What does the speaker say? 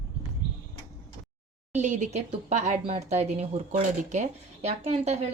ಇಲ್ಲಿ ಇದಕ್ಕೆ ತುಪ್ಪ ಆ್ಯಡ್ ಮಾಡ್ತಾ ಇದ್ದೀನಿ ಹುರ್ಕೊಳ್ಳೋದಕ್ಕೆ. ಯಾಕೆ ಅಂತ ಹೇಳಿ.